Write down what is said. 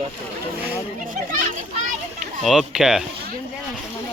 Okay.